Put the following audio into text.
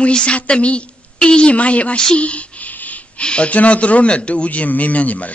မွေးစားသမီးအေးရင်မရဲ့ပါရှင် ကျွန်တော်တို့နဲ့တူးချင်းမေးမြန်းနေပါတယ်။